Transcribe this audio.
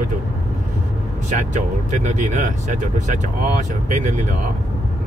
70 trên nó đi nữa, 70 到72, 73 那里了。